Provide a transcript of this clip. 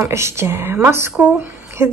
Mám ještě masku.